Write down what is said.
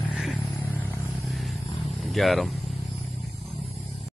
Got him.